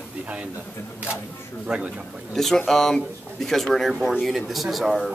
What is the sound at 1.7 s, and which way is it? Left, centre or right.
Speech, centre.